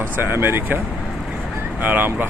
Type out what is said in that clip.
হচ্ছে আমেরিকা, আর আমরা।